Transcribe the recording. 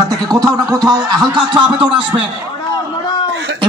থেকে কোথাও না কোথাও হালকা একটু আবেদন আসবে।